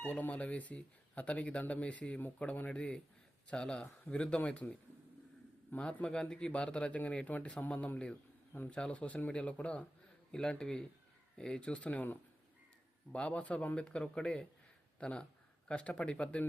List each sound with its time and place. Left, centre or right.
0.0 s speech: left
8.7 s speech: centre